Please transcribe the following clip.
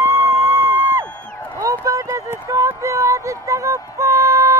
U-Petersen Scorpio atittaguppoq!